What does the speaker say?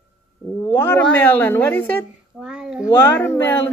Watermelon. What is it? Watermelon.